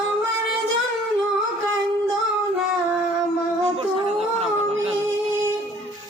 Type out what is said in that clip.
আমার জন্য কান্দো না মা তুমি।